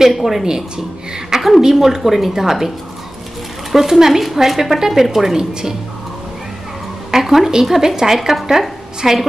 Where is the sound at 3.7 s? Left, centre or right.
Centre.